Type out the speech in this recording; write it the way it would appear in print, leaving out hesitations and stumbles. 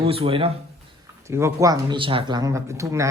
ดูสวยเนาะ ถือว่ากว้างมีฉากหลังแบบเป็นทุ่งนา